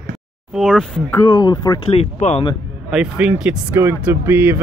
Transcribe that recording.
Fourth goal for Klippan. I think it's going to be